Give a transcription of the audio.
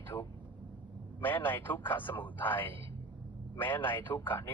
ทุกข์ แม้ในทุกขสมุทัย แม้ในทุกขนิ